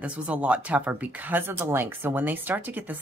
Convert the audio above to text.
This was a lot tougher because of the length. So when they start to get this